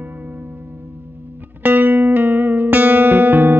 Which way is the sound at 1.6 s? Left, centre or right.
Right.